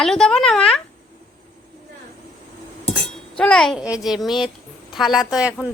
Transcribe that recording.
আলু দেবো না মা? চলে আয়। এই যে মেয়ের থালা তো এখন।